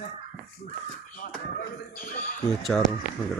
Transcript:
ये चारों।